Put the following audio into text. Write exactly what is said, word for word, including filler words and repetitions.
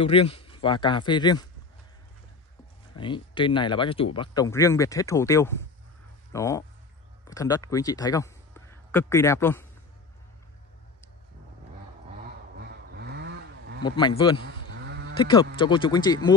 Riêng và cà phê riêng. Đấy, trên này là bác chủ bác trồng riêng biệt hết hồ tiêu. Đó, thân đất quý anh chị thấy không? Cực kỳ đẹp luôn. Một mảnh vườn thích hợp cho cô chú quý anh chị mua.